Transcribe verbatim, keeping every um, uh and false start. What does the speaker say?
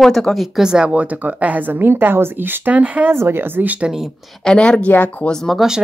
Voltak, akik közel voltak ehhez a mintához, Istenhez, vagy az isteni energiákhoz, magas.